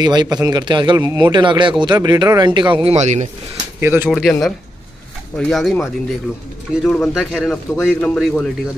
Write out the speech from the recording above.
भाई पसंद करते हैं आजकल मोटे नाकड़े का कबूतर, ब्रीडर और एंटीक आंखों की मादीन है। ये तो छोड़ दिया अंदर, और ये आ गई मादीन, देख लो। ये जोड़ बनता है खैरे नफ्तों का, एक नंबर की क्वालिटी का।